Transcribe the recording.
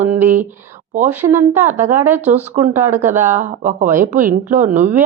ఉంది. పోషణంతా అతగాడే చూసుకుంటాడు కదా. ఒకవైపు ఇంట్లో నువ్వే.